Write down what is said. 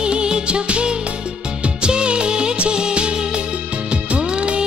চোখে চেয়ে চেয়ে।